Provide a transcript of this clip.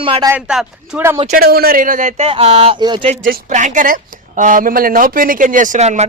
అనమాట. ఎంత చూడ ముచ్చట ఉన్నారు ఈరోజు అయితే. ఇది వచ్చేసి జస్ట్ ప్రాంకరే, మిమ్మల్ని నవ్వుపీనికేం చేస్తున్నాను అనమాట.